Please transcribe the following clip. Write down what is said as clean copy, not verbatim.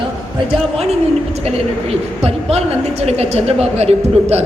ప్రజావాణిని వినిపించగలిగినటువంటి పరిపాలన అందించడంగా చంద్రబాబు గారు ఎప్పుడు ఉంటారు.